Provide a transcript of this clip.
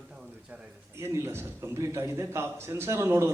ಒಂದು ವಿಚಾರ ಇದೆ ಸರ್. ಏನಿಲ್ಲ ಸರ್, ಕಂಪ್ಲೀಟ್ ಆಗಿದೆ. ಸೆನ್ಸಾರ್ ನೋಡೋದು.